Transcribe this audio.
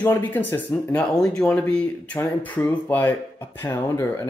You want to be consistent, and not only do you want to be trying to improve by a pound or an